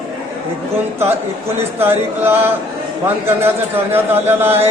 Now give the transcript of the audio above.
19 तारीखला बंद करण्याचं ठरण्यात आलेलं आहे.